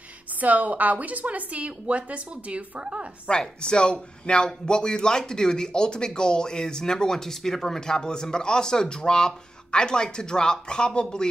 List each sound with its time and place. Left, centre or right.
0.4 s a woman's voice: right
3.3 s speech: left